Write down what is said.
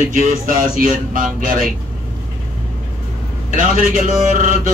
Menuju stasiun Manggarai. Langsung di jalur.